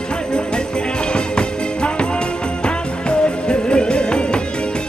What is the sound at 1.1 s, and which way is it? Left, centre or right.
Music, left.